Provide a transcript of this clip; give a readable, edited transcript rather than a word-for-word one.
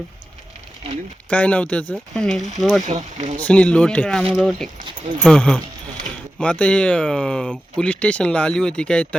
काय नाव त्याचं? सुनील लोटे. सुनील लोटे. रामू लोटे. हां हां मग आता हे पोलीस स्टेशनला आली होती काय?